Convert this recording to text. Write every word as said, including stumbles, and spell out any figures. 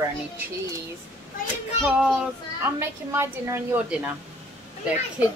Cheese because I'm making my dinner and your dinner. The kids.